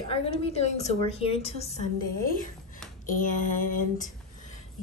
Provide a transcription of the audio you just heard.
We are gonna be doing, so we're here until Sunday, and